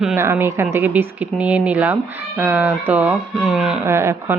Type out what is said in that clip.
আমি এখান থেকে বিস্কিট নিয়ে নিলাম। তো এখন।